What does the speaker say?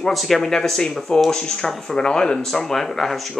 Once again, we've never seen before. She's travelled from an island somewhere. I don't know how she got.